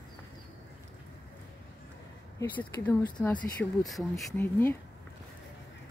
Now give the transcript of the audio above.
Я все-таки думаю, что у нас еще будут солнечные дни.